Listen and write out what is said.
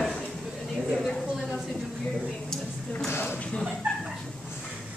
And they think they're cool enough to do weird things and still.